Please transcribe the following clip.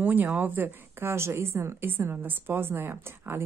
Munja ovde kaže iznenadna spoznaja, ali